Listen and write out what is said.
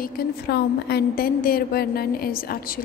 Taken from And Then There Were None is actually.